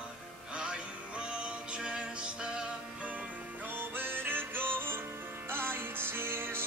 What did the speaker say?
Are you all dressed up but nowhere to go? Are your tears?